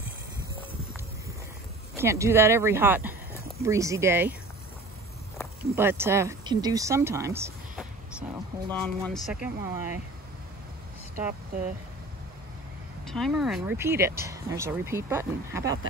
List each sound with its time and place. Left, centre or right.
2.0 s speech: centre
5.8 s speech: centre
11.1 s speech: right
13.0 s speech: centre